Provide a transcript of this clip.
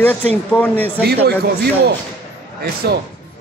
Se impone. Vivo, hijo, vivo. Eso.